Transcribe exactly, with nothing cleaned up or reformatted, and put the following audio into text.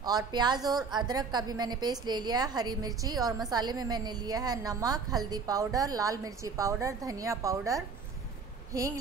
और प्याज और अदरक का भी मैंने पेस्ट ले लिया है, हरी मिर्ची। और मसाले में मैंने लिया है नमक, हल्दी पाउडर, लाल मिर्ची पाउडर, धनिया पाउडर, हींग।